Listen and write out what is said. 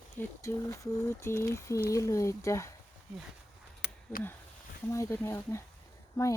เฮ็ดจื้อฟื้อจีฟีเลยจ้ะ เนี่ย ดูนะเอาไม้ตัวนี้ออกนะ ไม้